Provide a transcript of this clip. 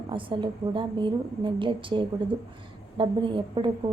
అసలు కూడా మీరు నెగ్లెక్ట్ చేయకూడదు. డబ్బుని ఎప్పుడు.